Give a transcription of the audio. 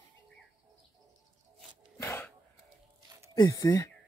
Ese.